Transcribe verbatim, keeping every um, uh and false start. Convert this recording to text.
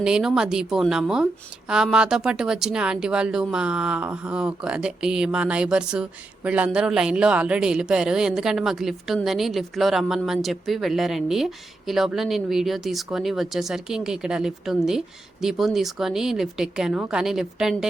నేను మా దీపు ఉన్నాము. మాతో పాటు వచ్చిన ఆంటీ వాళ్ళు, మా అదే ఈ మా నైబర్స్ వీళ్ళందరూ లైన్లో ఆల్రెడీ వెళ్ళిపోయారు. ఎందుకంటే మాకు లిఫ్ట్ ఉందని లిఫ్ట్లో రమ్మనమని చెప్పి వెళ్ళారండి. ఈ లోపల నేను వీడియో తీసుకొని వచ్చేసరికి ఇంక ఇక్కడ లిఫ్ట్ ఉంది. దీపుని తీసుకొని లిఫ్ట్ ఎక్కాను. కానీ లిఫ్ట్ అంటే.